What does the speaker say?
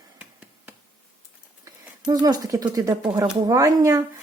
Ну, знову ж таки, тут іде пограбування.